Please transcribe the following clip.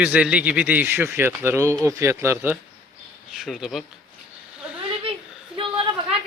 150 gibi değişiyor fiyatları o fiyatlarda. Şurada bak. Böyle bir kilolara bak.